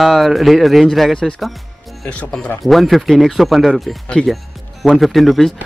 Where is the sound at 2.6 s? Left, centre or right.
Centre.